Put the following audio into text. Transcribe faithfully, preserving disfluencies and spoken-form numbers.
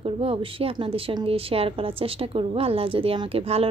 করব, অবশ্যই আপনাদের সঙ্গে শেয়ার করার চেষ্টা করব, আল্লাহ যদি আমাকে ভালো।